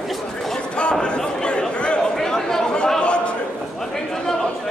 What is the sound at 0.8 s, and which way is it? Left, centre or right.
Chatter, centre.